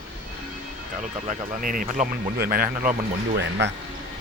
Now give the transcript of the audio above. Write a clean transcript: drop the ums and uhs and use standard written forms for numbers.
กลับแล้วกลับแล้วกลับแล้วนี่นี่พัดลมมันหมุนอยู่เห็นไหมนะพัดลมมันหมุนอยู่เห็นป่ะ